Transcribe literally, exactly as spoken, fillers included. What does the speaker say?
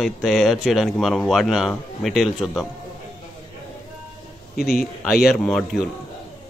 తయారు చేయడానికి మనం వాడిన మెటీరియల్ చూద్దాం. ఇది ఐఆర్ మాడ్యూల్.